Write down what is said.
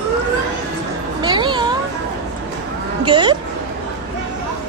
Miriam, good?